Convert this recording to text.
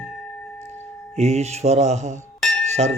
ఈశ్వరః.